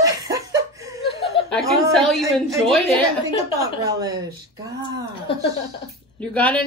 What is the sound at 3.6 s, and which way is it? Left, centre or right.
Speech, centre.